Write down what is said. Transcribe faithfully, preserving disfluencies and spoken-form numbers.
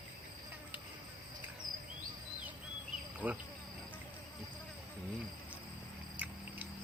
โอ้ย อืม